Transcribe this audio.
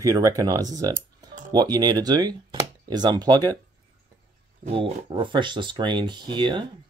Computer recognizes it. What you need to do is unplug it. We'll refresh the screen here.